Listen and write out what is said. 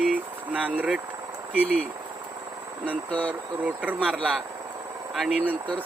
नांगरट केली, नंतर रोटर मारला आणि नंतर.